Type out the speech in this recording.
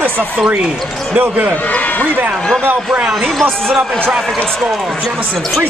This a three. No good. Rebound, Ramel Brown. He muscles it up in traffic and scores. Jemison, free